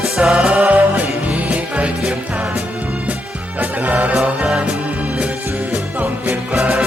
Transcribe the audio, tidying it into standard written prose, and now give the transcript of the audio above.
ษาไม่มีใครเทียมทัน พัฒนาเรานั้นลือชื่อก้องเกรียงไกร